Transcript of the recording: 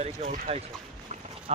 તરીકે ઓળખાય છે.